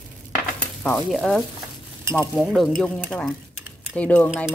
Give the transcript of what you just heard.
Tỏi với ớt, một muỗng đường dung nha các bạn. Thì đường này.